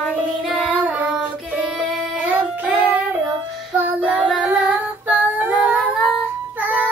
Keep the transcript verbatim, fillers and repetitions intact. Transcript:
We now all give carol, fa la la la, fa la la la.